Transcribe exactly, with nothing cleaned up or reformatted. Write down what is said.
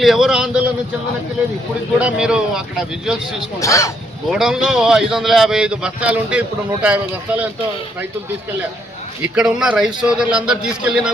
ఎవరు ఆందోళన చెందనక్కర్లేదు. ఇప్పుడు కూడా మీరు అక్కడ విజువల్స్ తీసుకుంటే గోడంలో ఐదు వందల యాభై ఐదు బస్తాలు ఉంటే ఇప్పుడు నూట యాభై బస్తాలు ఎంతో రైతులు తీసుకెళ్లారు. ఇక్కడ ఉన్న రైతు సోదరులు అందరూ తీసుకెళ్ళినా.